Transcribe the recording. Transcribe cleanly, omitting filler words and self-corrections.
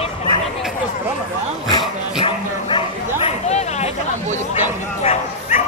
Però non voglio.